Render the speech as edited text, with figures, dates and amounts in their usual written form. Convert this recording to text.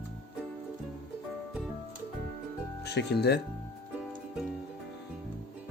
Bu şekilde.